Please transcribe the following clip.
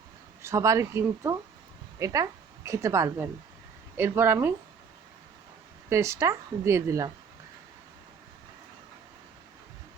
সবারই কিন্তু এটা খেতে পারবেন। এরপর আমি পেস্টটা দিয়ে দিলাম।